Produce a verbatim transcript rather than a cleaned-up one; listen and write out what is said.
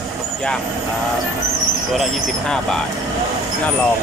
นกย่างนะครับ ตัวละ ยี่สิบห้า บาท น่าลอง